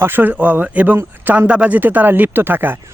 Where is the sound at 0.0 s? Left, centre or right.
Right.